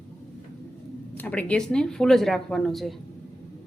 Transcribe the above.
આપણે ગેસને ફૂલ જ રાખવાનો છે.